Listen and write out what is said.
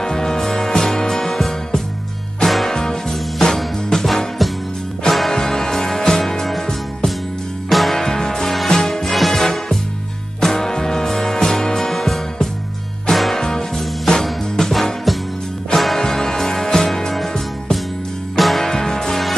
(no speech)